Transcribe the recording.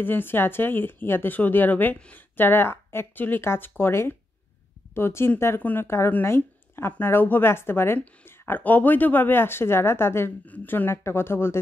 Agency আছে ইয়াতে Saudi আরবে, যারা অ্যাকচুয়ালি কাজ করে, তো চিন্তার কোনো কারণ নাই, আপনারা ওভাবে আসতে পারেন। আর অবৈধভাবে আসে যারা, তাদের জন্য একটা কথা বলতে।